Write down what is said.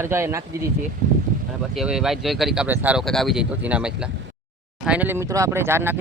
જાય નાખી દીધી છે અને પછી હવે વાઈટ જોઈ કરી કે આપણે સારો કંઈક આવી જાય તો ઝીણા માછલા. ફાઇનલી મિત્રો, આપણે ઝાડ નાખી.